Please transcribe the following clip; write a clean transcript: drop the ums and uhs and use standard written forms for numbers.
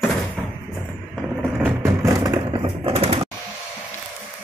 (no speech)